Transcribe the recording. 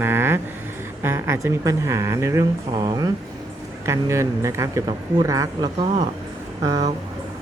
นะ อาจจะมีปัญหาในเรื่องของ การเงินนะครับ เกี่ยวกับคู่รักแล้วก็